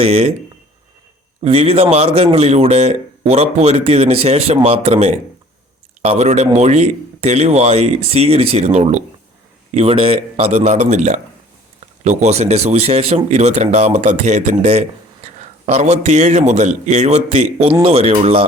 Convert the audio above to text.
വിവിധ മാർഗങ്ങളിലൂടെ ഉറപ്പുവരുത്തിയതിന് ശേഷം മാത്രമേ അവരുടെ മൊഴി തെളിവായി സ്വീകരിച്ചിരുന്നുള്ളൂ. ഇവിടെ അത് നടന്നില്ല. ലൂക്കോസിന്റെ സുവിശേഷം 22-ാമത്തെ അധ്യായത്തിന്റെ 67 മുതൽ 71 വരെയുള്ള.